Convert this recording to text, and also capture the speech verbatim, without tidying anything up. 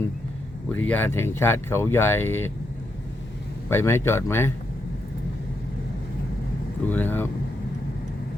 อุทยานแห่งชาติเขาใหญ่ ไปไหมจอดไหม ดูนะครับ